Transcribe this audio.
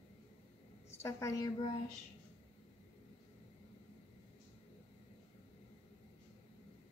Stuck on your brush.